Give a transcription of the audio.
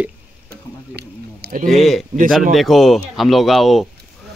इधर देखो, हम लोग का वो।